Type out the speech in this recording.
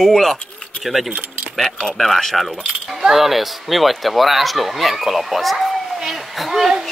Kóla. Úgyhogy megyünk be a bevásárlóba. Oda nézd, mi vagy te, varázsló? Milyen kalap az?